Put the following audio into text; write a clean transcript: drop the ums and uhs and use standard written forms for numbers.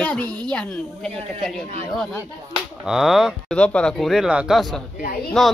Había, tenía que se le olvidó, ¿no? Ah, ayudó para cubrir la casa. No.